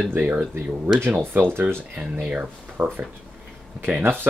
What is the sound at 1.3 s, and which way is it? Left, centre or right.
Speech, right.